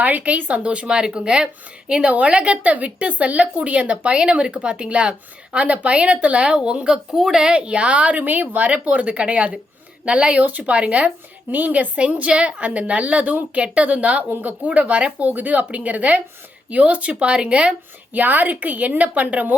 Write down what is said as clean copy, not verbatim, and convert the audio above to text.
வாழ்க்கை சந்தோஷமா இருக்குங்க. இந்த உலகத்தை விட்டு செல்லக்கூடிய அந்த பயணம் இருக்கு பாத்தீங்களா, அந்த பயணத்துல உங்க கூட யாருமே வரப்போறது கிடையாது. நல்லா யோசிச்சு பாருங்க. நீங்க செஞ்ச அந்த நல்லதும் கெட்டதும் தான் உங்க கூட வரப்போகுது அப்படிங்கிறத யோசிச்சு பாருங்க. யாருக்கு என்ன பண்றோமோ.